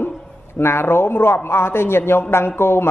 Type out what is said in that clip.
ណារោមរាប់មិនអស់ទេញាតិញោមដឹងគោ។